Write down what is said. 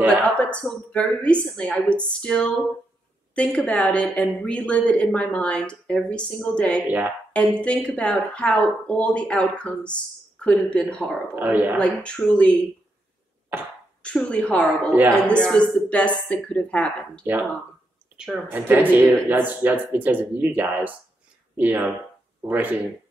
But up until very recently, I would still think about it and relive it in my mind every single day. Yeah. And think about how all the outcomes could have been horrible. Oh, yeah. Like truly, truly horrible. Yeah. And this was the best that could have happened. Yeah. True. And thank you. That's because of you guys, you know, working.